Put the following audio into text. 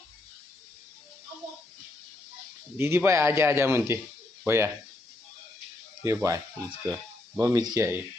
दीदी पाय आजा आजा म्हणते भैया. हे पाय इचकं बम इचकी आहे.